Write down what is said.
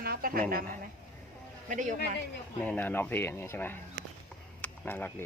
น้องกระถางดำมาไหม ไม่ได้ยกมา นี่นานอฟพี่นี่ใช่ไหม น่ารักดี